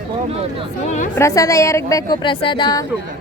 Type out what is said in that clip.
ಪ್ರಸಾದ ಯಾರಿಗ್ ಬೇಕು ಪ್ರಸಾದ?